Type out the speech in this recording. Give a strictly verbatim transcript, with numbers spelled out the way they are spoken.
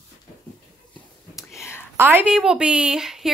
Ivy will be here.